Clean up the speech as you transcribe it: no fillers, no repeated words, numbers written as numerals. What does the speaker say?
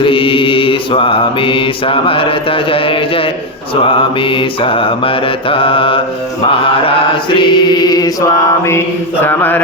Shri Swami Samarth Jai Jai Swami Samarth Maharaj Shri Swami Samarth.